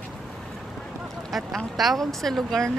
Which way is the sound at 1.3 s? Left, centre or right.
Centre.